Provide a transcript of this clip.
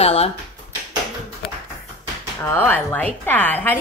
Ella? Oh, I like that. How do